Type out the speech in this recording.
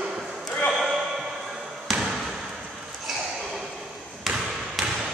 Here we go.